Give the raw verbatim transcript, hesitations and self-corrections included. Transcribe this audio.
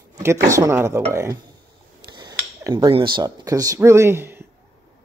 Get this one out of the way and bring this up, because really,